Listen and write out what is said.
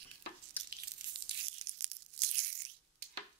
(no speech)